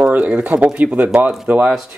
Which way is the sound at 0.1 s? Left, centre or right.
Right.